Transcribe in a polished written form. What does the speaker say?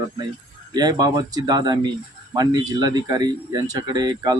नाही. याबाबतची दाद आम्ही माननीय जिल्हाधिकारी यांच्याकडे काल.